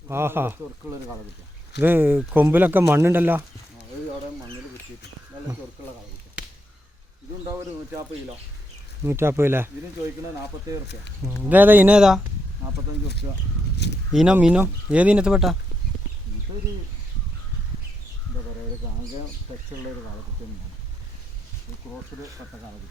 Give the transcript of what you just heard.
ആഹാ. ചൊറുക്കുള്ളൊരു കാളക്കുട്ടിയാണ്. ഇത് കൊമ്പിലൊക്കെ മണ്ണുണ്ടല്ലോ. അത് അവിടെ മണ്ണിൽ കുത്തിയിട്ട് നല്ല ചൊറുക്കുള്ള കാളക്കുട്ടി. ഇതുണ്ടാവും ഒരു 140 കിലോ. 140 അല്ലേ? ഇതിന് ചോദിക്കുന്നത് 47 റുപ്യ. ഇതേതാ ഇനേതാ? 45 റുപ്യ. ഇനം ഏത് ഇനത്തിൽ പെട്ട? ഇതൊരു എന്താ പറയുക, ഒരു കാങ്ക ടച്ചുള്ള ഒരു കാളക്കുട്ടി തന്നെയാണ്. ഒരു ക്രോസിൽ പെട്ട കാളക്കുട്ടി.